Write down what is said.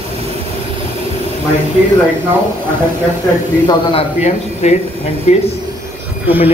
My speed right now I have kept at 3000 RPM straight handpiece, 2 mm.